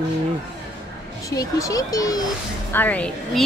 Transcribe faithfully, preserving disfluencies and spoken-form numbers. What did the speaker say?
Shaky, shaky. All right, we